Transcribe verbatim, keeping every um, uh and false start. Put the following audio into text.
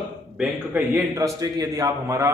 Bank का ये interest है कि यदि आप हमारा।